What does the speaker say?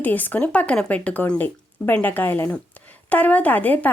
తీసుకుని పక్కన పెట్టుకోండి బెండకాయలను. తర్వాత అదే